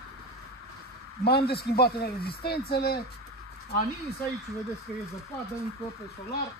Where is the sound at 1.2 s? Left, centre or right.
Left.